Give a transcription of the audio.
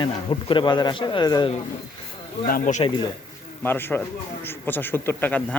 না, হুট করে বাজার আসে, দাম বসাই দিল 1275 টাকার ধান।